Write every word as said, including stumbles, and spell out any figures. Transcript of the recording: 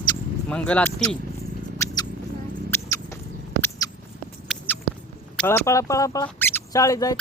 मंगल आत्ती. पळा पळा पळा पळा, शाळेत जायचं.